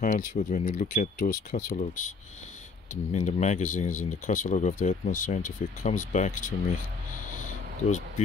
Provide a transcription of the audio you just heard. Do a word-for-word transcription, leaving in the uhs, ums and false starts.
Childhood, when you look at those catalogs in the magazines, in the catalog of the Edmund Scientific, comes back to me those.